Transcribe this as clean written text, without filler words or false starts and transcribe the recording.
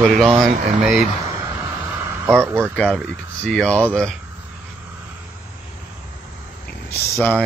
Put it on and made artwork out of it. You can see all the signs.